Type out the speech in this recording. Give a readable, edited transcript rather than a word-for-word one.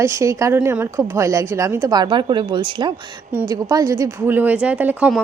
সেই কারণে আমার খুব ভয় লাগছিল। আমি তো বারবার করে বলছিলাম যে গোপাল যদি ভুল হয়ে যায় তাহলে ক্ষমা।